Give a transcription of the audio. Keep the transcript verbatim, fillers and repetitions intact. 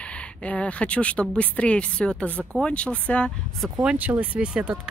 Э, хочу, чтобы быстрее все это закончился, закончилось весь этот.